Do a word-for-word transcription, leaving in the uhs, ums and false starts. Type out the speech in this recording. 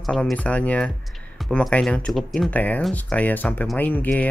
Kalau misalnya pemakaian yang cukup intens, kayak sampai main game.